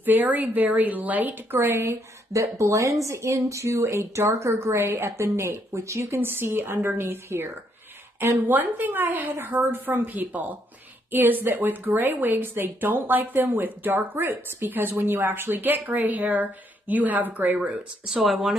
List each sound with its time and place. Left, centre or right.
0.0 s speech: right
1.6 s speech: right
2.3 s a woman's voice: right
8.5 s a woman's voice: right
18.0 s speech: centre